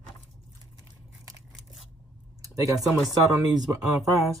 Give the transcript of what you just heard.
They got so much salt on these fries.